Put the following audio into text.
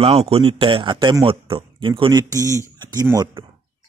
Laŋo kobo ni te, ate moto. Gin kobo ni ti, ati moto.